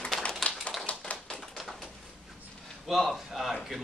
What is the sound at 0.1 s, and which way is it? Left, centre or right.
Tap, centre.